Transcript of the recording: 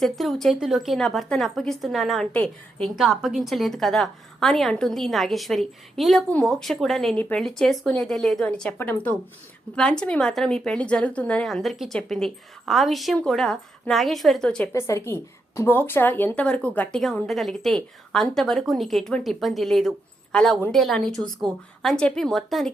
శత్రువు చేతిలోకి నా భర్తను అప్పగిస్తున్నానా అంటే ఇంకా అప్పగించలేదు కదా అని అంటుంది నాగేశ్వరి. ఈలోపు మోక్ష కూడా నేను ఈ పెళ్లి చేసుకునేదే లేదు అని చెప్పడంతో పంచమి మాత్రం ఈ పెళ్లి జరుగుతుందని అందరికీ చెప్పింది. ఆ విషయం కూడా నాగేశ్వరితో చెప్పేసరికి మోక్ష ఎంతవరకు గట్టిగా ఉండగలిగితే అంతవరకు నీకు ఎటువంటి ఇబ్బంది లేదు, అలా ఉండేలానే చూసుకో అని చెప్పి మొత్తానికి.